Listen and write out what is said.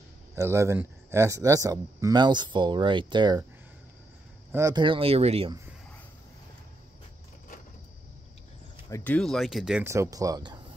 11S. That's a mouthful right there. Apparently iridium. I do like a Denso plug.